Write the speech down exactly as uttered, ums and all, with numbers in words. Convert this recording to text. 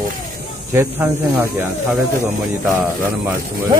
재탄생하게 한 사회적 어머니다라는 말씀을.